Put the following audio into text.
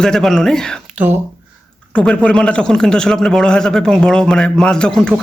বুঝাতে পারল নি। তো টোপের পরিমাণটা তখন কিন্তু আসলে আপনার বড় হয়ে যাবে এবং বড় মানে মাছ যখন।